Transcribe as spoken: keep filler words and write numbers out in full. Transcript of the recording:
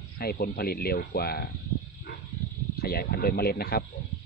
ให้ผลผลิตเร็วกว่า ขยายพันธุ์โดยเมล็ดนะครับ